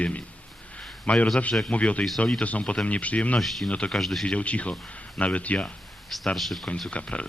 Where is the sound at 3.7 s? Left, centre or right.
Left.